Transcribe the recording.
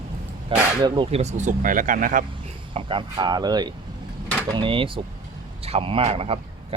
ก็เลือกลูกที่มันสุกๆหน่อยแล้วกันนะครับทำการผ่าเลย ตรงนี้สุก ฉ่ำมากนะครับ